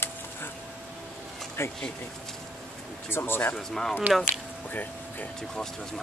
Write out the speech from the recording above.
Hey, hey, hey. Something You're too close snap? to his mouth. No. Okay, okay. Too close to his mouth.